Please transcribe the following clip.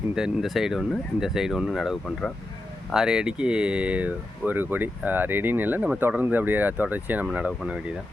இந்த சைடு ஒன்று, இந்த சைடு ஒன்று நடவு பண்ணுறோம். 6 அடிக்கு ஒரு கொடி, 6 அடின்னு இல்லை, நம்ம தொடர்ந்து அப்படியே தொடர்ச்சியாக நம்ம நடவு பண்ண வேண்டியதுதான்.